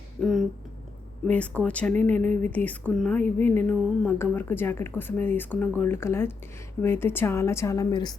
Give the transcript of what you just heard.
వేసుకోవచ్చని నేను ఇవి తీసుకున్నా. ఇవి నేను మగ్గం వర్క్ జాకెట్ కోసమే తీసుకున్న, గోల్డ్ కలర్. ఇవైతే చాలా చాలా మెరుస్తాయి.